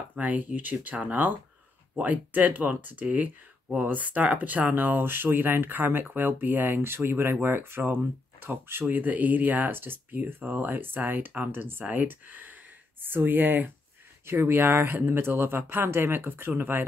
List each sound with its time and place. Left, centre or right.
0.1 s speech: right
8.8 s speech: right
14.2 s speech: right